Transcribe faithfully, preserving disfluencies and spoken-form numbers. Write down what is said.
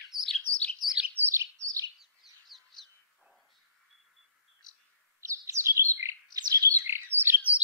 (no speech)